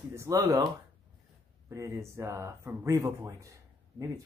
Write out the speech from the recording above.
See this logo, but it is from Revopoint. Maybe it's